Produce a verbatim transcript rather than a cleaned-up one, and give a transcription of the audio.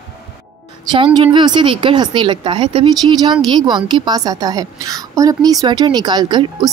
चैन जुनवे उसे देखकर हंसने लगता है। तभी जी झांग ये गुआंग के पास आता है और अपनी स्वेटर निकालकर उस।